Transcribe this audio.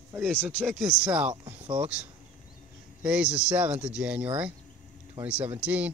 Okay, so check this out, folks. Today's the 7th of January, 2017.